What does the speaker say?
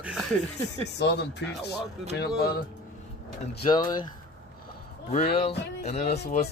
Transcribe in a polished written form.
Southern peach, peanut butter, and jelly, real, and then that's what's.